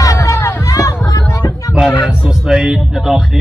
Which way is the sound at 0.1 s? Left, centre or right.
Left.